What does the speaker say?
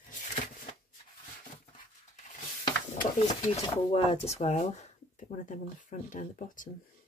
I've got these beautiful words as well. Put one of them on the front down the bottom.